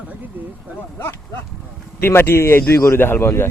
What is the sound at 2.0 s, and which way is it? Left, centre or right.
A man's voice, left.